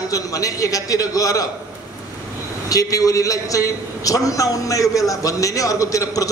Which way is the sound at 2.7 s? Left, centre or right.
Left.